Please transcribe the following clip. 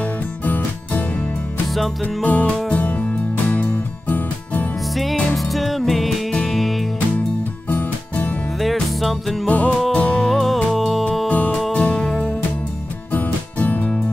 Something more. Seems to me there's something more.